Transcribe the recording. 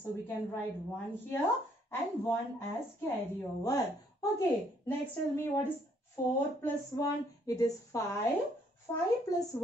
So we can write 1 here and 1 as carryover. Okay, next tell me what is 4 plus 1? It is 5. 5 plus